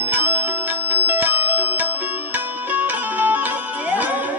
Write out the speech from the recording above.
(no speech)